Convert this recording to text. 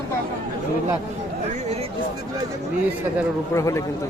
2,20,000-এর উপরে হলে কিন্তু।